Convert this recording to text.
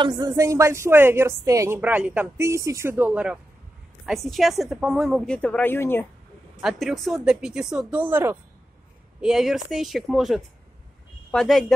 За небольшое оверстей они брали там $1000. А сейчас это, по-моему, где-то в районе от 300 до 500 долларов. И оверстейщик может подать